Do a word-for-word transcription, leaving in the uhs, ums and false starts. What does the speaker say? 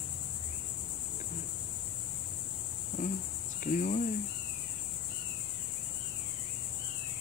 Oh, it's getting away.